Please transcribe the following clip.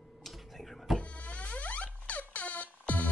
Thank you very much.